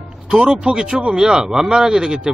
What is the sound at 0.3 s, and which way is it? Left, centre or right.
Speech, centre.